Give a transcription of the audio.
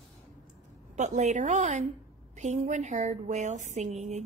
But later on, Penguin heard Whale singing.